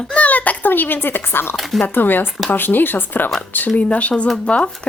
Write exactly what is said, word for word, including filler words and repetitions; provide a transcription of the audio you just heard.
No ale tak to mniej więcej tak samo. Natomiast ważniejsza sprawa, czyli nasza zabawka.